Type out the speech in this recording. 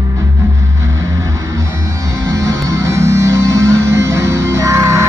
(no speech)